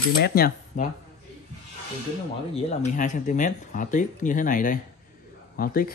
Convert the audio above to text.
Cm nha. Đó. Đường kính của mỗi cái dĩa là 12 cm, họa tiết như thế này đây. Họa tiết.